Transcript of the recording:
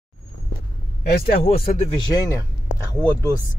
Esta é a rua Santa Efigênia, a rua dos